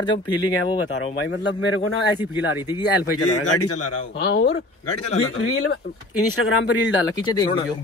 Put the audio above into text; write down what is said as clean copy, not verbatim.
जो फीलिंग है वो बता रहा हूँ भाई, मतलब मेरे को ना ऐसी फील आ रही थी कि अल्फा ही चला रहा है गाड़ी चला रहा हूँ। हाँ, और गाड़ी चला रहा था। रील इंस्टाग्राम पे रील डाला, पीछे देख लियो।